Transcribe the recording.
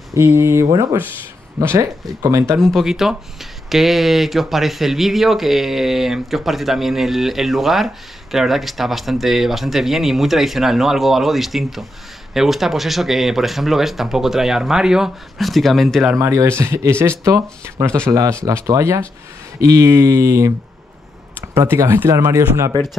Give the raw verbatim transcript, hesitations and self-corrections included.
Y bueno, pues no sé, comentadme un poquito qué, qué os parece el vídeo, qué, qué os parece también el, el lugar, que la verdad que está bastante, bastante bien y muy tradicional, ¿no? Algo, algo distinto. Me gusta pues eso que, por ejemplo, ves, tampoco trae armario, prácticamente el armario es, es esto. Bueno, estas son las, las toallas y prácticamente el armario es una percha.